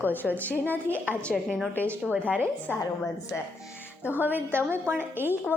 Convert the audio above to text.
છો, જેનાથી આ ચટણીનો ટેસ્ટ વધારે સારો બનશે. તો હવે તમે પણ એક